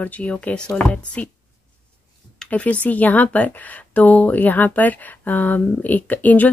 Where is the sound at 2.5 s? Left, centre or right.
Left.